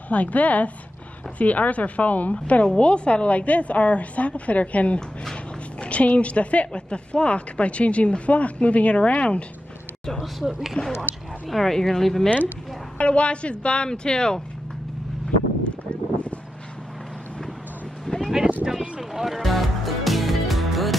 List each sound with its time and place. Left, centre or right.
0.1 s a woman's voice: left
2.4 s a woman's voice: left
6.7 s a woman's voice: left
10.8 s a woman's voice: left
11.5 s speech: centre
12.9 s speech: left
13.8 s speech: left
18.0 s vehicle: centre
18.7 s music: centre